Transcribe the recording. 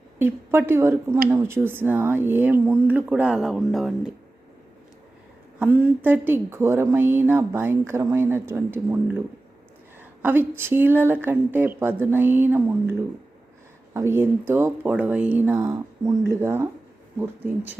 ఇప్పటి వరకు మనం చూసిన ఏ ముండ్లు కూడా అలా ఉండవండి. అంతటి ఘోరమైన భయంకరమైనటువంటి ముండ్లు అవి. చీలల కంటే పదునైన ముండ్లు అవి, ఎంతో పొడవైన ముండ్లుగా గుర్తించారు.